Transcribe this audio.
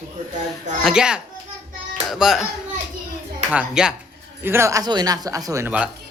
हा घ्या हा घ्या इकडं. असं होईना, असं असं होईना बाळा.